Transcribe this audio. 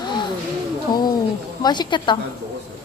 오, 맛있겠다.